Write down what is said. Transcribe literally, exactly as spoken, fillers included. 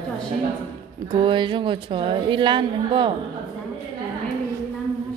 Cô ấy trong cái chỗ ít lan đúng không?